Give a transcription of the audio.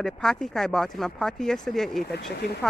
The patty, I bought him a patty yesterday. I ate a chicken patty.